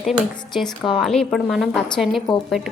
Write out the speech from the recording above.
అయితే మిక్స్ చేసుకోవాలి. ఇప్పుడు మనం పచ్చడిని పోపు.